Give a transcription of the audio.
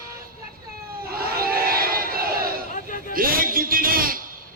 एकजुटीनं.